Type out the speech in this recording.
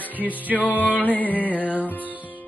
Kiss your lips.